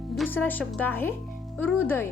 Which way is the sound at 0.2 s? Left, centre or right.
Centre.